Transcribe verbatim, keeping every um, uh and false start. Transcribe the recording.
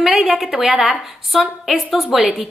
Primera idea que te voy a dar son estos boletitos.